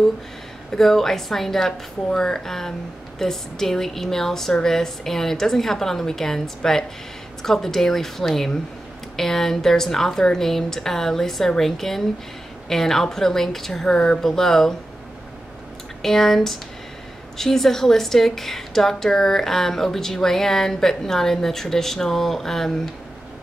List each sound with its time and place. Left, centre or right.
0.7 s a woman's voice: centre
13.8 s speech: left
14.2 s a woman's voice: centre
16.0 s a woman's voice: centre